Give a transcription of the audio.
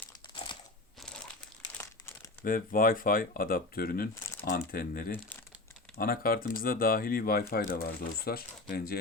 Ve Wi-Fi adaptörünün antenleri. Anakartımızda dahili Wi-Fi de var dostlar. Bence.